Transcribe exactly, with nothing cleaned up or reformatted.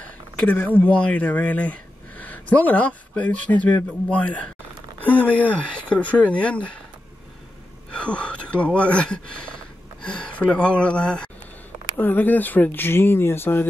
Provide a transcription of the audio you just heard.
Get a bit wider, really. It's long enough, but it just needs to be a bit wider. There we go. Got it through in the end. Whew, took a lot of work for a little hole like that. Oh, look at this for a genius idea.